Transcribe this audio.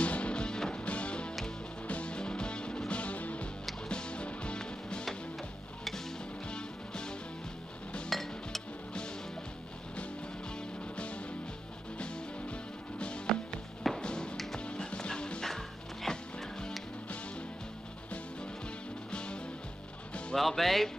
Well, babe,